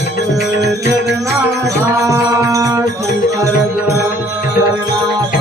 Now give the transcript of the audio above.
जगन्नाथा शंकर. चरणा.